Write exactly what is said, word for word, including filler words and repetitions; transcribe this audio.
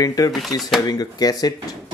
Printer which is having a cassette.